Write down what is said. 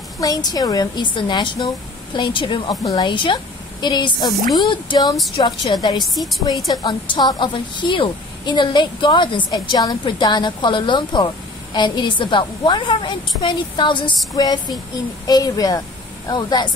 Planetarium is the National Planetarium of Malaysia. It is a blue dome structure that is situated on top of a hill in the Lake Gardens at Jalan Perdana, Kuala Lumpur, and it is about 120,000 square feet in area. Oh, that's